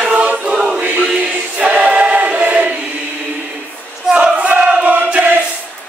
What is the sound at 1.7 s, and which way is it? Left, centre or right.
Choir, right.